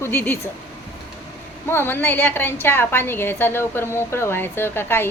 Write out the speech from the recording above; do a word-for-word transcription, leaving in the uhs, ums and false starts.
दिदीचं. मग म्हण नाही, लेकरांच्या चहा पाणी घ्यायचा, लवकर मोकळं व्हायचं का काही.